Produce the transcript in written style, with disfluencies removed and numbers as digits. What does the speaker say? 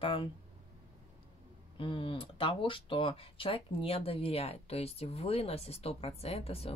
того, что человек не доверяет. То есть вы на все 100% своему